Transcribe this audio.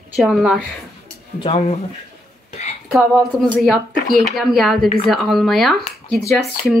Canlar. Canlar. Kahvaltımızı yaptık. Yengem geldi bizi almaya. Gideceğiz şimdi.